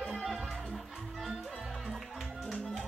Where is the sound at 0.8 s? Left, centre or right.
Centre.